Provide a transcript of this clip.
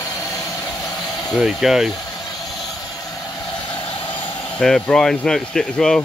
There you go. Brian's noticed it as well.